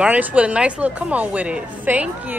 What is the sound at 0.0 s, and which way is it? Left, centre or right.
A woman's voice, centre.